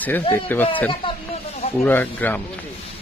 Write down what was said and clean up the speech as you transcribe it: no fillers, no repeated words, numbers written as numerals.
দেখতে পাচ্ছেন পুরা গ্রাম।